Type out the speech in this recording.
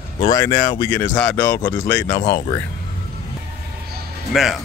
But right now, we getting this hot dog because it's late and I'm hungry. Now,